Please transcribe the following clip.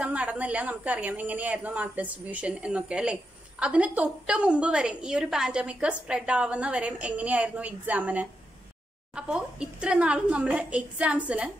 നടന്നില്ല, നമുക്കറിയാം എങ്ങനെയായിരുന്നു മാർക്ക് ഡിസ്ട്രിബ്യൂഷൻ എന്നൊക്കെ അല്ലേ. അതിന് തൊട്ട് മുമ്പ് വരെയും ഈ ഒരു പാൻഡമിക് സ്പ്രെഡ് ആവുന്ന വരെയും എങ്ങനെയായിരുന്നു എക്സാമിന്? അപ്പോ ഇത്ര നാളും നമ്മൾ എക്സാംസിന്